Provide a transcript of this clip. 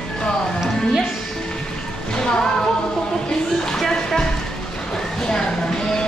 よし。ここ気に入っちゃった。